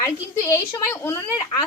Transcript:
আর কিন্তু এই সময় উনুনের